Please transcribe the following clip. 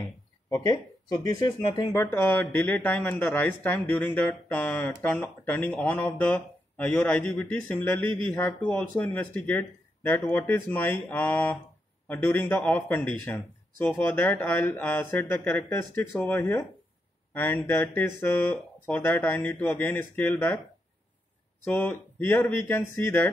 Okay, so this is nothing but delay time and the rise time during the turning on of the your IGBT. Similarly, we have to also investigate that what is my during the off condition. So for that I'll set the characteristics over here, and that is for that I need to again scale back. So here we can see that.